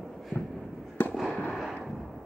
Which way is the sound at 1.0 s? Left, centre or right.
Left.